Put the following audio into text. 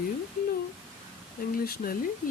ಲು. ಇಂಗ್ಲೀಷ್ನಲ್ಲಿ.